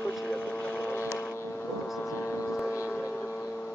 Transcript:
Хочешь, я.